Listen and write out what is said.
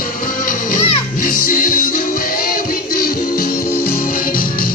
This is the way we do it.